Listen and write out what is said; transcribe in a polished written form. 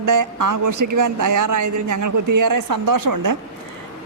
ആഘോഷിക്കുവാൻ തയ്യാറായതിൽ ഞങ്ങൾക്ക് ഒത്തിരിയേറെ സന്തോഷമുണ്ട്.